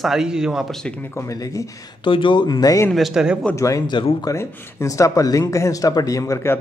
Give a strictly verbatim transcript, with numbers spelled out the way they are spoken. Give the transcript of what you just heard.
सारी चीज़ें वहाँ पर सीखने को मिलेगी। तो जो नए इन्वेस्टर है वो ज्वाइन ज़रूर करें। इंस्टा पर लिंक है, इंस्टा पर डी एम करके आप।